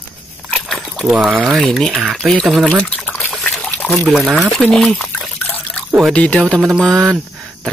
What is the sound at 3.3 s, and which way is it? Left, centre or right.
Pig, centre.